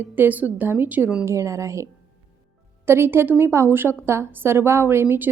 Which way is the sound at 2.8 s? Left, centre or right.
Right.